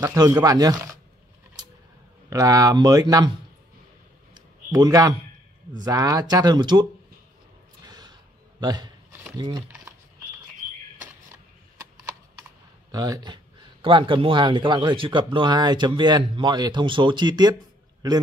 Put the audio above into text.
Đắt hơn các bạn nhé. Là MX5 4 gram, giá chát hơn một chút. Đây. Đây. Các bạn cần mua hàng thì các bạn có thể truy cập no2.vn, mọi thông số chi tiết liên.